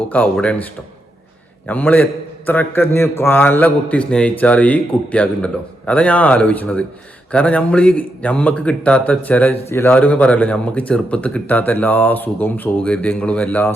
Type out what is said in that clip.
ഒക്കെ അവിടെയാണ് ഇഷ്ടം. നമ്മൾ എത്രയൊക്കെ കാല കുത്തി സ്നേഹിച്ചാലും ഈ കുട്ടിയാക്കുണ്ടല്ലോ, അതാ ഞാൻ ആലോചിച്ചത്. കാരണം നമ്മൾ ഈ ഞമ്മക്ക് കിട്ടാത്ത ചില എല്ലാവരും പറയല്ലോ, ഞമ്മക്ക് ചെറുപ്പത്തിൽ കിട്ടാത്ത എല്ലാ സുഖവും സൗകര്യങ്ങളും എല്ലാ